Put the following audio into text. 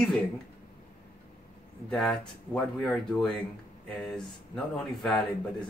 That what we are doing is not only valid, but is